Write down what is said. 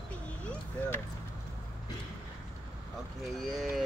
Please. Okay, yeah.